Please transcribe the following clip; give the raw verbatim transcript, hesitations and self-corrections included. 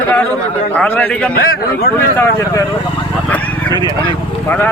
గారు ఆల్రెడీగా మీకు భూమి భూమి ఇస్తామని చెప్పారు. పదహారు.